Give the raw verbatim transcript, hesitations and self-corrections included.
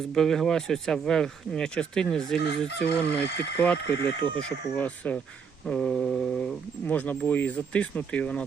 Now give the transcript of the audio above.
Збереглася оця верхня частина з ізоляційною підкладкою для того, щоб у вас е, можна було її затиснути, і вона.